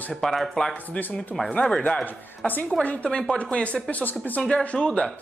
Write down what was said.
Reparar placas, tudo isso e muito mais, não é verdade? Assim como a gente também pode conhecer pessoas que precisam de ajuda.